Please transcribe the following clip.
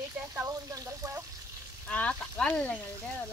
Sí, te estaba juntando el juego. Ah, cabal en el dedo.